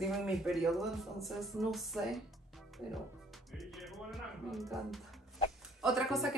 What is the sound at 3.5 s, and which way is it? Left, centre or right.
A woman's voice, centre.